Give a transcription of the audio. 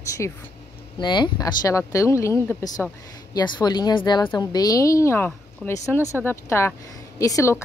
Né? Achei ela tão linda, pessoal. E as folhinhas dela também, ó, começando a se adaptar. Esse local.